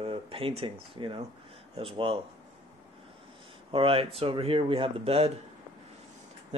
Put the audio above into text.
paintings, you know, as well. All right, so over here we have the bed.